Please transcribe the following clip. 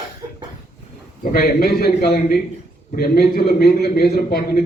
ఒక ఎంఐజీ అని కాదండి, ఇప్పుడు ఎంఐజీలో మెయిన్గా మేజర్ పార్ట్.